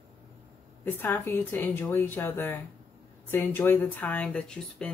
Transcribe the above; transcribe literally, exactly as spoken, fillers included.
It's time for you to enjoy each other, to enjoy the time that you spend.